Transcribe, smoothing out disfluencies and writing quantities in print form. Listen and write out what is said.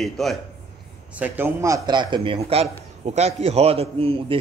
Jeito, olha. Isso aqui é uma matraca mesmo. O cara que roda com o